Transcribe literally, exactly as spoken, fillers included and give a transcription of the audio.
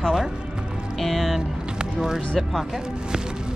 Color and your zip pocket.